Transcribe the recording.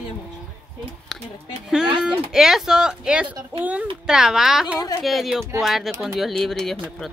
Sí, mi respeto. Eso es un trabajo que Dios guarde, con Dios libre y Dios me proteja.